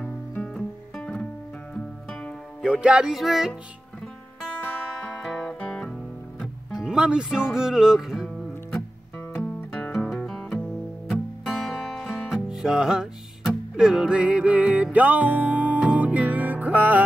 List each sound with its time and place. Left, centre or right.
0.0 s music: centre
2.6 s music: centre
4.6 s music: centre
5.1 s music: centre
6.7 s music: centre
9.6 s music: left
9.9 s music: centre